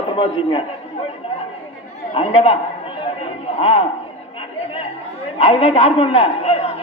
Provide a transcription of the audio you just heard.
பத்திரமா வச்சுக்கங்க. அங்கதான். அதுதான் கார் சொன்னேன்.